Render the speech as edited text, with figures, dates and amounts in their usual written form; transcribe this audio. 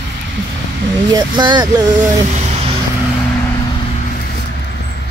เยอะมากเลย